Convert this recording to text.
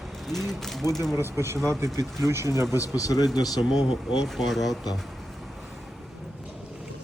І будемо розпочинати підключення безпосередньо самого апарата.